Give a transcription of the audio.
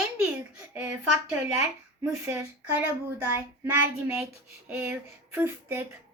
En büyük faktörler mısır, karabuğday, mercimek, fıstık.